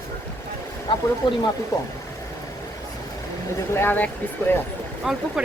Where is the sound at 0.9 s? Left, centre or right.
Left.